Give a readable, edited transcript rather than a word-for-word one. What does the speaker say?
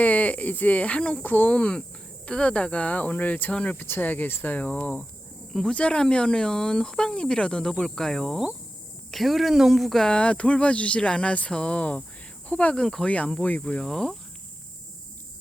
이제 한 움큼 뜯어다가 오늘 전을 부쳐야겠어요. 모자라면은 호박잎이라도 넣어볼까요? 게으른 농부가 돌봐주질 않아서 호박은 거의 안 보이고요.